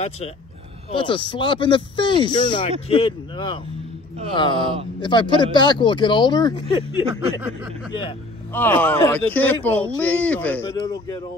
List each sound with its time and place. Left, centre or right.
0.9 s speech: centre
8.5 s speech: centre